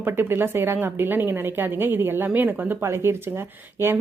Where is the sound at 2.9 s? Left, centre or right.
Right.